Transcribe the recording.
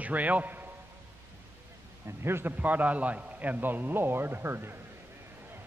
Israel. And here's the part I like. And the Lord heard him.